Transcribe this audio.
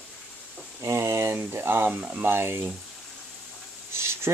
And my strip.